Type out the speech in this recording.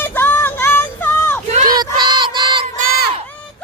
정한섭 규탄한다.